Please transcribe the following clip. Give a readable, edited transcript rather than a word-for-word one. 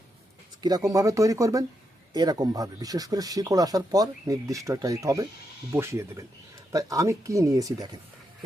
কীরকমভাবে তৈরি করবেন? এরকমভাবে, বিশেষ করে শিকড় আসার পর নির্দিষ্ট একটা টবে বসিয়ে দেবেন। তাই আমি কি নিয়েছি দেখেন।